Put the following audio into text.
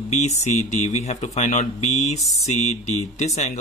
BCD. We have to find out BCD. This angle.